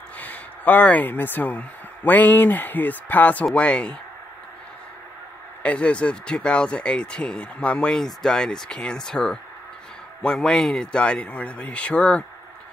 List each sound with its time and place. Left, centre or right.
0.2 s speech: left
5.6 s speech: centre